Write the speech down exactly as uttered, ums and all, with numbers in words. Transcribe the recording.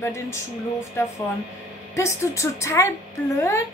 Über den Schulhof davon. Bist du total blöd?